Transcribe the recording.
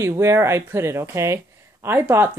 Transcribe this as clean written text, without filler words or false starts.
Where I put it, okay? I bought